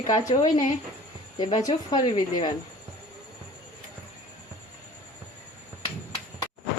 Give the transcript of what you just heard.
કાચો હોય ને એ બાજુ ફરવી દેવાનું.